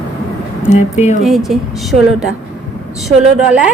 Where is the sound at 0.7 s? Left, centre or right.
Left.